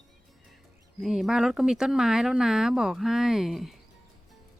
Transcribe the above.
นี่บ้านรถก็มีต้นไม้แล้วนะ บอกให้